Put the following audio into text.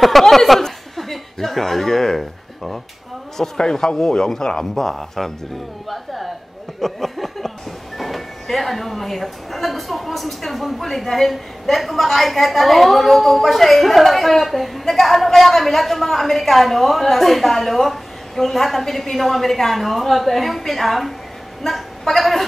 그러니까 이게 subscribe 하고 영상을 안 봐, 사람들이. 맞아. 원래 그래. Kaya ano, mahirap. Nagusto ko si Mr. Bulbul eh, dahil kumakain kahit ano eh, luluto pa siya eh. Kaya te. Nag-ano kaya kami, lahat ng mga Amerikano na sundalo, yung lahat ng Pilipinong Amerikano, Ate. yung Pilam, na, pag ako.